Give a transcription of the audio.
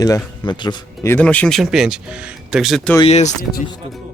Ile metrów? 1,85. Także to jest gdzieś tu.